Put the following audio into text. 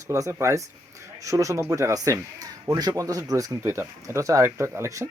করা আছে। প্রাইস 1690 টাকা, সেম 1950-এর ড্রেস কিন্তু এটা। এটা হচ্ছে আরেকটা কালেকশন।